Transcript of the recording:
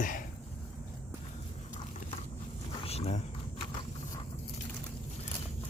보이시나?